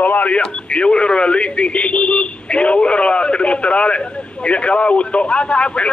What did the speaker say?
Soomaaliya iyo wuxuu rabaa laysinkii iyo wuxuu rabaa tirmitiraale iyo kalaawito.